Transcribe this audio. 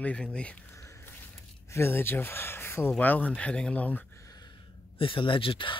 Leaving the village of Fulwell and heading along this alleged